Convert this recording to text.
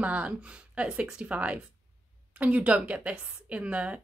Man at 65. And you don't get this in the